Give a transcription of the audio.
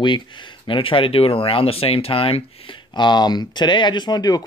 Week. I'm going to try to do it around the same time. Today, I just want to do a